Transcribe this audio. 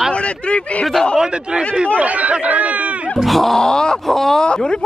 More than 3 people. This is more than 3 people. That's more than 3 people. Huh? Huh? You want to be